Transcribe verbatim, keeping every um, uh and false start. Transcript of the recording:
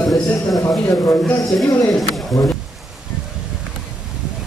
Presenta la familia Roldán, señores.